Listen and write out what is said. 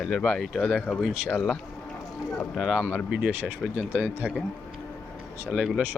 বাড়িটাও দেখাবো ইনশাআল্লাহ। আপনারা আমার ভিডিও শেষ পর্যন্ত থাকেন ইনশাআল্লাহ। এগুলো।